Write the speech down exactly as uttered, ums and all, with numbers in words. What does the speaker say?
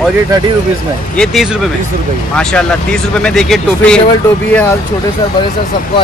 और ये thirty rupees में। ये तीस रुपए में। तीस रुपए की। माशाल्लाह, तीस रुपए में देखिए टोपी। स्ट्रेचेबल टोपी है, हर छोटे सर बड़े सर सबको।